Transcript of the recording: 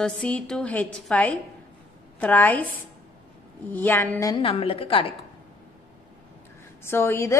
C2H5 thrice N நம்மளுக்கு கிடைக்கும். So இது.